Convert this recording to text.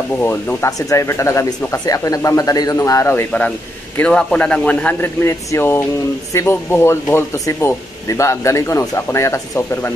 Bohol, nung taxi driver talaga mismo, kasi ako yung nagmamadali noon nung araw eh, parang kinuha ko na ng 100 minutes yung Cebu, Bohol, Bohol to Cebu. Di ba? Ang galing ko no. So ako na yata si Superman.